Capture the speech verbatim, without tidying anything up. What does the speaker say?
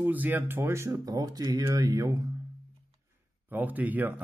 Sehr täusche, braucht ihr hier, jo, braucht ihr hier.